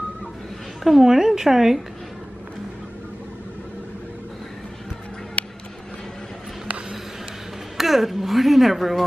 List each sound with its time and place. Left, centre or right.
0.8 s a woman's voice: centre
5.4 s a sound: left
7.7 s speech: centre